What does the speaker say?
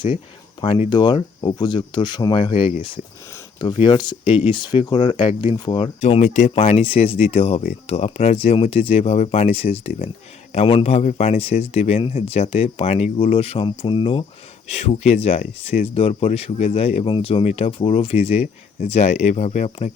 পানি দেওয়ার উপযুক্ত সময় হয়ে গেছে। তো ভিউয়ার্স, এই স্প্রে করার একদিন পর জমিতে পানি সেচ দিতে হবে। তো আপনার জমিতে যেভাবে পানি সেচ দিবেন, এমনভাবে পানি সেচ দিবেন যাতে পানিগুলো সম্পূর্ণ শুকে যায়, সেচ দেওয়ার পরে শুকে যায় এবং জমিটা পুরো ভিজে যায়। এভাবে আপনাকে।